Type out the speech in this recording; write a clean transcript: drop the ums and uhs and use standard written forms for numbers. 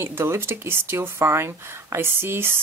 The lipstick is still fine. I see